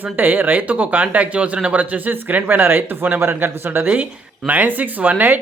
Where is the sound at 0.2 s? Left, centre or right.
Right.